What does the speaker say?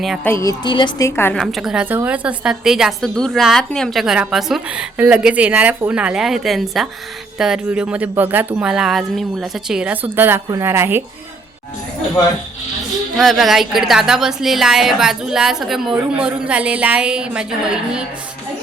आणि आता येतीलच ते, कारण आमच्या घराजवळच असतात ते, जास्त दूर राहत नाही आमच्या घरापासून. लगेच येणाऱ्या फोन आल्या आहे त्यांचा. तर व्हिडिओमध्ये बघा, तुम्हाला आज मी मुलाचा चेहरासुद्धा दाखवणार आहे. हा बघा, इकडे दादा बसलेला आहे बाजूला, सगळे मरून मरून झालेलं आहे. माझी वहिनी.